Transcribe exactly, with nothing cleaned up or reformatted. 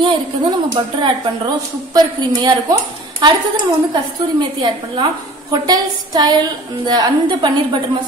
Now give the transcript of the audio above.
இருக்குது நம்ம butter add பண்றோம், சூப்பர் கிரீமியா இருக்கும். அடுத்தது நம்ம வந்து கஸ்தூரி மேத்தி ஆட் பண்ணலாம். ஹோட்டல் ஸ்டைல் அந்த அந்த பன்னீர் பட்டர்.